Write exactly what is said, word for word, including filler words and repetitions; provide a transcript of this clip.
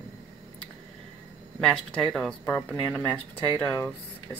Mashed potatoes, burnt banana mashed potatoes. It's